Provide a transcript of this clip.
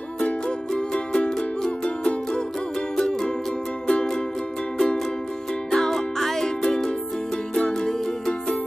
Ooh, ooh, ooh, ooh, ooh, ooh, ooh. Now I've been sitting on this.